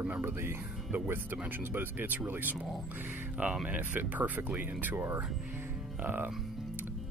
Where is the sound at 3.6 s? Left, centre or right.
Right.